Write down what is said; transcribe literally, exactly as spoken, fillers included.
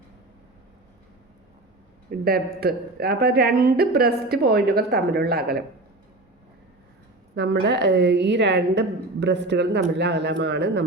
Depth. അപ്പം രണ്ട് breast പോയിന്റുകൾ തമ്മിലുള്ള അകലം, നമ്മുടെ ഈ രണ്ട് ബ്രസ്റ്റുകളും തമ്മിലുള്ള അകലമാണ്.